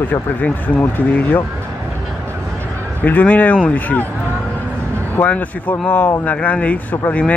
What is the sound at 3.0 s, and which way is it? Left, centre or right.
Speech, left.